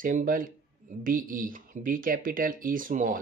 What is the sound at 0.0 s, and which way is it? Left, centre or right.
Speech, right.